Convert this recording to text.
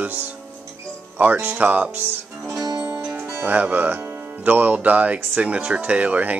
Arch tops. I have a Doyle Dykes signature Taylor hanging.